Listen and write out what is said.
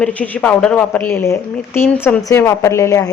मिरचीची पावडर वापरलेली आहे. मी 3 चमचे वापरलेले आहे.